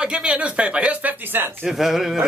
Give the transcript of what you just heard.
Give me a newspaper. Here's 50 cents.